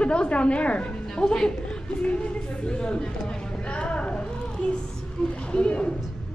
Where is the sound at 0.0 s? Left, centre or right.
Left.